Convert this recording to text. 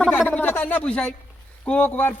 ગાડી પૂછ્યા તાર ના પૂછાય કોક વાર.